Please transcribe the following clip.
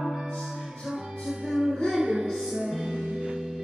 Talk to them, they never say.